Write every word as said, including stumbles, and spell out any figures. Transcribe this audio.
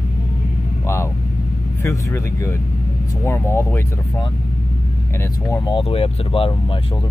Wow, feels really good. It's warm all the way to the front, and it's warm all the way up to the bottom of my shoulder.